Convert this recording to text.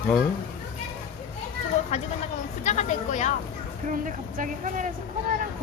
어? 저걸 가지고 나가면 부자가 될 거야. 그런데 갑자기 하늘에서 커다란.